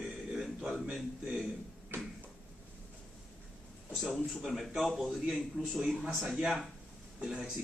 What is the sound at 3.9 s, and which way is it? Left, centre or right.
A man's voice, centre.